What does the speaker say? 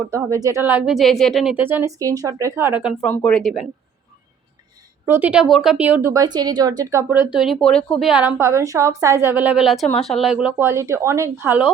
করতে হবে। যেটা লাগবে, যে যেটা নিতে চান স্ক্রিনশট রেখে অর্ডার কনফার্ম করে দিবেন। প্রতিটা বোরকা pure Dubai cherry georgette কাপড়ের তৈরি, পরে খুবই আরাম পাবেন। সব সাইজ অ্যাভেলেবেল আছে মাশাআল্লাহ। এগুলো কোয়ালিটি অনেক ভালো।